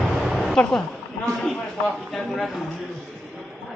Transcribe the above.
Par qua. No, no, par qua.